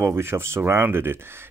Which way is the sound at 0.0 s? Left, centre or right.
Right.